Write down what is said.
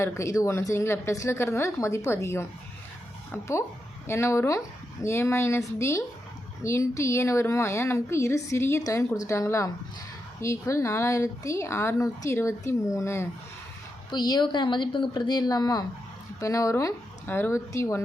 இருக்குது. இது ஒன்று, சரிங்களா? ப்ளஸில் இருக்கிறதுனால அதுக்கு மதிப்பு அதிகம். அப்போது என்ன வரும்? ஏ minus D into ஏன்னு வருமா? ஏன்னா நமக்கு இரு சிறிய தொகைன்னு கொடுத்துட்டாங்களா? ஈக்குவல் 4623. இப்போ ஏவுக்கான மதிப்பு இங்கே பிரதி இல்லாமா? இப்போ என்ன வரும்? 69.